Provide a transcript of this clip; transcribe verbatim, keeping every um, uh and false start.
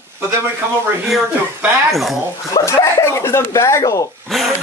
But then we come over here to a bagel. What the heck is a bagel?